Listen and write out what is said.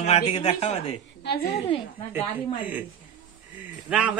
ମା ଟିକେ ଦେଖାଅ ଦେ। ଆସ তুমি। ନା।